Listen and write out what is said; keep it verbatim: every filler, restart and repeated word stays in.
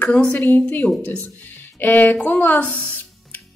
Câncer, entre outras. É, como as